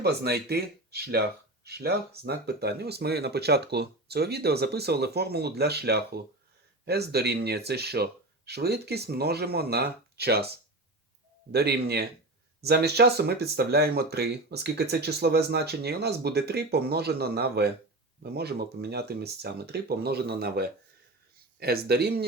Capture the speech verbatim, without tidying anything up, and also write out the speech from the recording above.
Треба знайти шлях. Шлях, знак питання. Ось ми на початку цього відео записували формулу для шляху. S дорівнює це що? Швидкість множимо на час. Дорівнює. Замість часу ми підставляємо три, оскільки це числове значення, і у нас буде три помножено на V. Ми можемо поміняти місцями. три помножено на V. S дорівнює.